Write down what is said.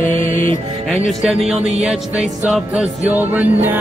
And you're standing on the edge, face up, 'cause you're an